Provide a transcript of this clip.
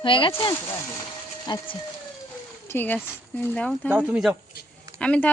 হয়ে গেছে? আচ্ছা ঠিক আছে, তুমি দাও তাহলে। যাও তুমি যাও। আমি।